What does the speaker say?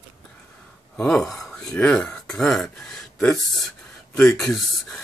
Oh, yeah, God. That's because.